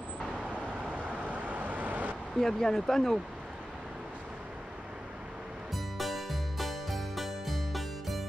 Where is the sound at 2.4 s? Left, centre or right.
Centre.